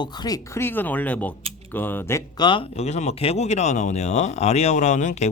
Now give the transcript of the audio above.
Creek, creek은 원래 뭐 냇가, 여기서 뭐 계곡이라고 나오네요. Area라는.